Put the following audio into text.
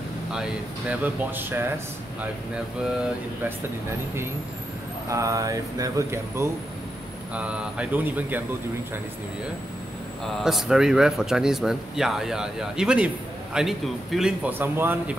I've never bought shares. I've never invested in anything. I've never gambled. I don't even gamble during Chinese New Year. That's very rare for Chinese, man. Yeah. Even if I need to fill in for someone, if